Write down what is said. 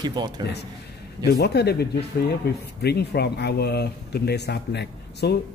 Water. Yes. The water that we use here, we bring from our Tonle Sap Lake. So.